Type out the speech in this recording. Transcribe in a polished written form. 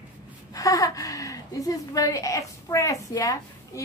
This is very express, ya.